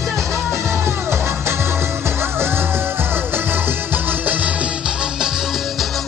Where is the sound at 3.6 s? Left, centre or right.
Right.